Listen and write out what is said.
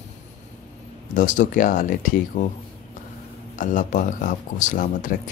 दोस्तों, क्या हाल है? ठीक हो? अल्लाह पाक आपको सलामत रखे।